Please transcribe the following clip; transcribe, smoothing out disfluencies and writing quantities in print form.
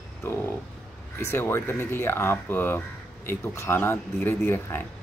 तो इसे अवॉइड करने के लिए आप एक तो खाना धीरे धीरे खाएं।